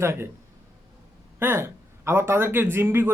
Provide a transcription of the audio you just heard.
থাকে। হ্যাঁ, আবার তাদেরকে জিম্মি করে।